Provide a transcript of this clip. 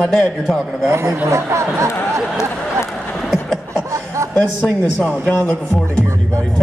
My dad you're talking about. Leave him alone. Let's sing the song. John, looking forward to hearing you, buddy.